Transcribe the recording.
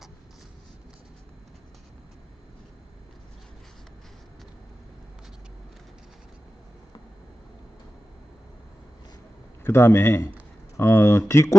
그 다음에 뒷골.